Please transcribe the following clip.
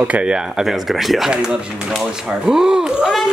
Okay, yeah, I think that's a good idea. Daddy loves you with all his heart.